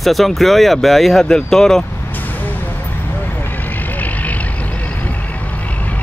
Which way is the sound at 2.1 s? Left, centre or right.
Left.